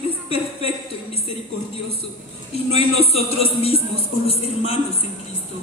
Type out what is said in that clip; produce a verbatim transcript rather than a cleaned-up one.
Es perfecto y misericordioso, y no en nosotros mismos o los hermanos en Cristo.